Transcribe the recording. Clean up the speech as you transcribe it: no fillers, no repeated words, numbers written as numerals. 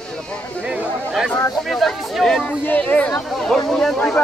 Faut mouiller un petit peu.